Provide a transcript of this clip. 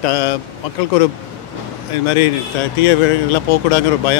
மக்களுக்கு ஒரு இது மாதிரி தீய இதெல்லாம் போகக்கூடாதுங்கிற ஒரு பயம்.